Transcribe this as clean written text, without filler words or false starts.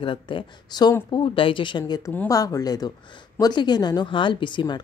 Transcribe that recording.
ಇರುತ್ತೆ. ಸೋಂಪು ಡೈಜೆಷನ್ಗೆ ತುಂಬ ಒಳ್ಳೆಯದು. ಮೊದಲಿಗೆ ನಾನು ಹಾಲು ಬಿಸಿ.